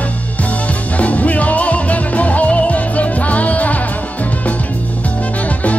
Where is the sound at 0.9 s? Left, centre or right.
Left.